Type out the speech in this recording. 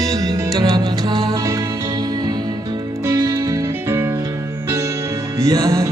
กลับคำ อยาก